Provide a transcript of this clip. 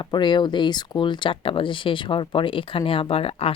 তারপরে ওদের স্কুল 4টা বাজে শেষ হওয়ার পরে এখানে আবার।